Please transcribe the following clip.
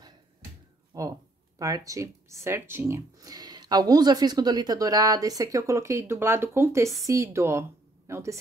Ó, parte certinha. Alguns eu fiz com dolita dourada, esse aqui eu coloquei dublado com tecido, ó. É um tecido.